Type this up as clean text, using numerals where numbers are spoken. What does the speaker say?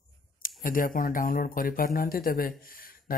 ଯଦି ଆପଣ ଡାଉନଲୋଡ଼୍ କରିପାରୁନାହାନ୍ତି, ତେବେ।